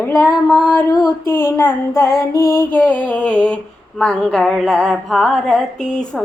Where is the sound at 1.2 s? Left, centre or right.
Left.